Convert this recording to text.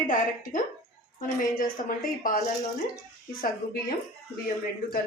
డైరెక్ట్గా మనం ఏం చేస్తామంటే ఈ పాలల్లోనే ఈ సగ్గు బియ్యం రెండు కలిపి.